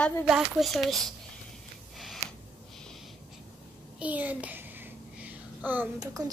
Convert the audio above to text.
Have it back with us, and Brooklyn's.